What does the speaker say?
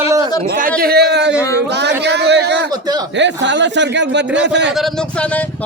काय ते हे सरकार होय का? हे साला सरकार बदमाश आहे. नुकसान आहे.